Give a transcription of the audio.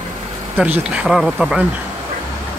درجة الحرارة طبعا.